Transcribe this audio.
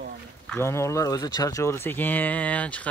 Jonivorlar o'zi charchovdi, sekin.